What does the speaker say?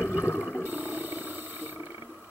(no speech)